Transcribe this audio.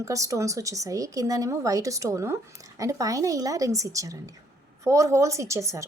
ఇంకా స్టోన్స్ వచ్చేసాయి. కిందనేమో white stone and పైన ఇలా రింగ్స్ ఇచ్చారండి. 4 హోల్స్ ఇచ్చేసారు.